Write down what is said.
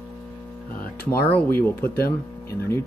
Tomorrow we will put them in their new